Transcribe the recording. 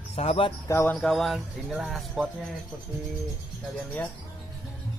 Sahabat, kawan-kawan, inilah spotnya seperti kalian lihat.